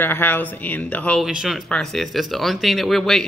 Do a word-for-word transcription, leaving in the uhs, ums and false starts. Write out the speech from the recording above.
Our house and the whole insurance process. That's the only thing that we're waiting.